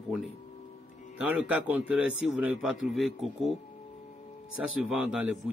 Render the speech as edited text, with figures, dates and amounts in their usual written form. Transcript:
Dans le cas contraire, si vous n'avez pas trouvé coco, ça se vend dans les boutiques.